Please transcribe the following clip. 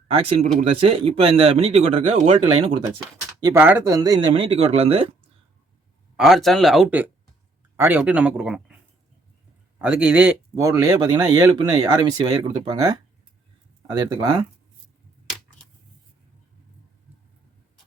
Aux input கொடுத்தாச்சு. இப்போ இந்த மினி டிகோடருக்கு வோல்ட் லைனும் கொடுத்தாச்சு. இப்போ அடுத்து வந்து இந்த mini டிகோடர்லேருந்து 6 channel out, audio out நம்ம கொடுக்கணும். அதுக்கு இதே போர்டுலேயே பார்த்தீங்கன்னா 7 பின்னு ஆர்எம்சி வயர் கொடுத்துருப்பாங்க, அதை எடுத்துக்கலாம்.